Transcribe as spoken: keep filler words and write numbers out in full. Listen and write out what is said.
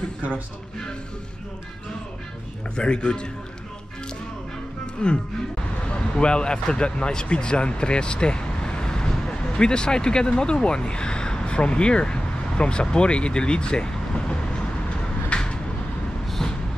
Crust. Very good. Mm. Well, after that nice pizza in Trieste, we decide to get another one from here, from Sapori e Delizie.